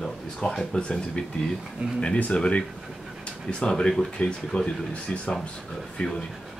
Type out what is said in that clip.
It's called hypersensitivity, and it's not a very good case because you see some few.